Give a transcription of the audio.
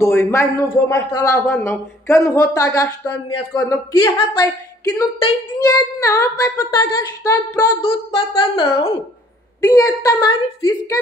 Dois, mas não vou mais estar lavando não, que eu não vou estar gastando minhas coisas não. Que rapaz, que não tem dinheiro não, rapaz, pra estar gastando produto, botando não. Dinheiro tá mais difícil que